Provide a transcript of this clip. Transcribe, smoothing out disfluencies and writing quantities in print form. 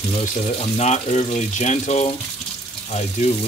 Most of it, I'm not overly gentle. I do